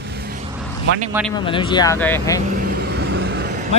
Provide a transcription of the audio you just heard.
Morning morning में मनोज जी आ गए हैं।